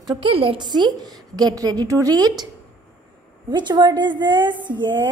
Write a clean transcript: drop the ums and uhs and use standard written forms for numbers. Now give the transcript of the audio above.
Okay, let's see. Get ready to read. Which word is this? Yes.